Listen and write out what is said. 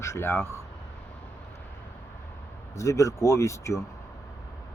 Шлях з вибірковістю.